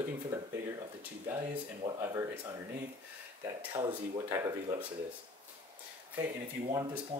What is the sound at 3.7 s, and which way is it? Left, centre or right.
Speech, centre.